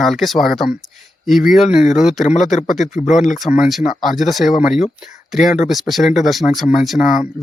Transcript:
ఛానల్కి స్వాగతం. ఈ వీడియోలో నేను ఈరోజు తిరుమల తిరుపతి ఫిబ్రవరి నెలకు సంబంధించిన ఆర్జిత సేవ మరియు 300 rupees special entry దర్శనానికి సంబంధించిన.